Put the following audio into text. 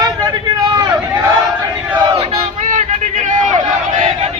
கண்டிக்கிறோம். அண்ணாமலையை கண்டிக்கிறோம்.